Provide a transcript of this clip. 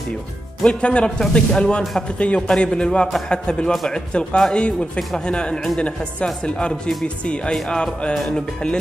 والكاميرا بتعطيك ألوان حقيقية وقريبه للواقع حتى بالوضع التلقائي. والفكرة هنا ان عندنا حساس ال RGB CIR انه بيحلل.